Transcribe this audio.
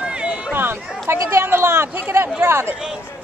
Come, take it down the line. Pick it up and drive it.